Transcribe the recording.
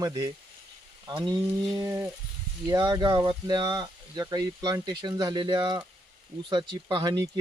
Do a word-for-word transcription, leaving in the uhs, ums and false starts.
मध्ये आणि या गावातल्या ज्या काही प्लांटेशन झालेल्या ऊसाची पाहणी केली.